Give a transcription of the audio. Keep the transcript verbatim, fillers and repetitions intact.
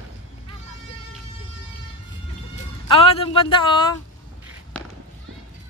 Oh, doon banda oh.